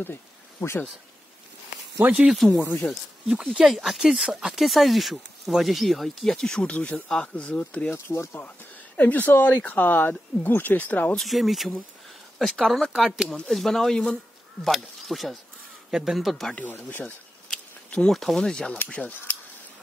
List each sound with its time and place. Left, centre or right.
0.0 s a sound: left
2.0 s speech: right
2.3 s speech: centre
2.6 s speech: left
3.5 s speech: centre
7.9 s speech: left
8.4 s speech: left
11.1 s speech: centre
17.0 s a sound: centre
18.1 s speech: centre
18.7 s speech: left